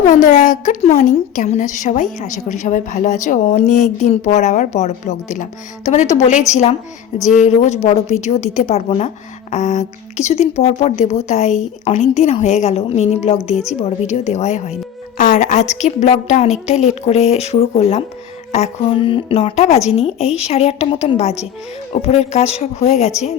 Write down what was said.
বন্ধুরা, good morning. কেমন আছো সবাই? আশা করি সবাই ভালো আছো। অনেক দিন পর আবার বড় ব্লগ দিলাম। তোমাদের তো বলেইছিলাম যে রোজ বড় ভিডিও দিতে পারবো না, কিছুদিন পর পর দেবো। তাই অনেক দিন হয়ে গেল মিনি ব্লগ দিয়েছি, বড় ভিডিও দেওয়াই হয়নি। আর আজকে ব্লগটা অনেকটাই লেট করে শুরু করলাম। এখন 9টা বাজেনি, এই 8:30 মতন বাজে। উপরের কাজ সব হয়ে গেছে।